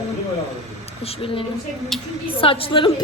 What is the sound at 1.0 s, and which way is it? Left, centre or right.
Speech, centre.